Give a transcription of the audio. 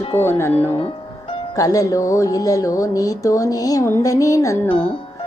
నన్ను, కలలో ఇలలో నీతోనే ఉండని నన్ను.